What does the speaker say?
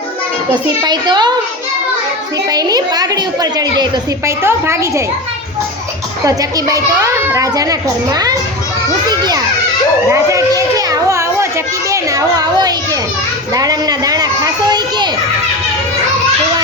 તો સિપાઈ તો સિપાઈની પાઘડી ઉપર ચડી જાય, તો સિપાઈ તો ભાગી જાય. તો ચકીબાઈ તો રાજાના ઘરમાં ઘૂસી ગયા. રાજા કહે છે, આવો આવો ચકીબેન, આવો આવો. એ કે દાડમના દાણા ખાશો? એ કે.